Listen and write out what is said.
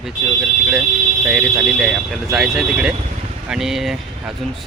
Beach वगैरे तिकडे तयारी झालेली आहे. आपल्याला जायचं आहे तिकडे आणि अजून.